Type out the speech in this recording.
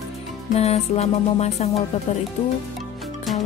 Nah, selama memasang wallpaper itu, kalau